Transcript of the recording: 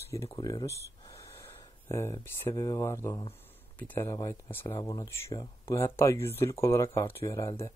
Yeni kuruyoruz. Bir sebebi vardı onun. 1 terabayt mesela buna düşüyor. Bu hatta yüzdelik olarak artıyor herhalde.